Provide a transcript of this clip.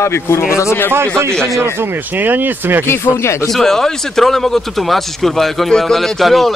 kurwa, bo za co miałbyś go zabijać, Fajnie, że nie no? rozumiesz, nie? Ja nie jestem jakiś. Kifu nie, No słuchaj, oni sobie trole mogą tu tłumaczyć, kurwa, jak oni mają Tylko nie nalepkami. trole.